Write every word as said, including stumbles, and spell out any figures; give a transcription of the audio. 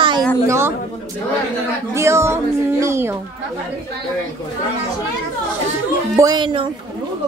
Ay, no. Dios mío. Bueno.